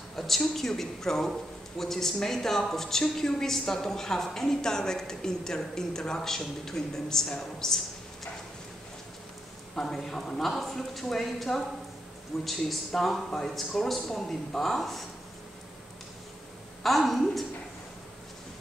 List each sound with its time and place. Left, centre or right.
0.6 s a woman's voice: centre
9.8 s speech: centre
16.8 s speech: centre